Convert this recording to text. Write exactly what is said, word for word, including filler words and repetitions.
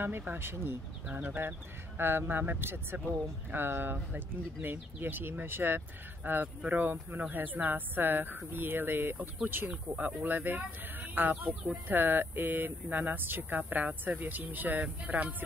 Dámy, vážení pánové, máme před sebou letní dny. Věřím, že pro mnohé z nás chvíli odpočinku a úlevy, a pokud i na nás čeká práce, věřím, že v rámci